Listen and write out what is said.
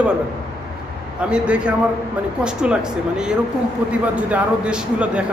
পারবেন। আমি দেখে আমার মানে কষ্ট লাগছে, মানে এরকম প্রতিবাদ যদি আরও দেশগুলো দেখা।